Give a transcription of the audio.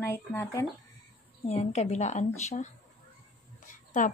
Night natin. Ayan, kabilaan siya.